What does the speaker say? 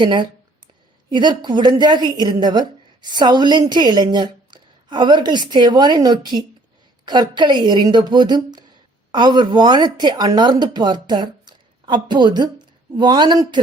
இதற்கு உடந்தையாக இருந்தவர் சவுலென்ற இளைஞர். அவர்கள் ஸ்தேவானை நோக்கி கற்களை எறிந்தபோது அவர் வானத்தை அண்ணார்ந்து பார்த்தார். அப்போது வானம்